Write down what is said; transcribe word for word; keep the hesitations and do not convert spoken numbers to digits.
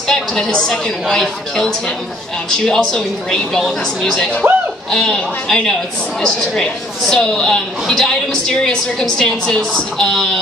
That his second wife killed him. Um, she also engraved all of his music. Um, I know, it's, it's just great. So um, he died in mysterious circumstances. Um,